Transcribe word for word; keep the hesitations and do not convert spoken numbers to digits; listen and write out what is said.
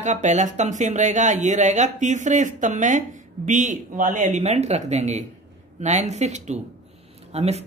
का पहला स्तंभ सेम रहेगा, ये रहेगा, तीसरे स्तंभ में बी वाले एलिमेंट रख देंगे nine six to. हम इस।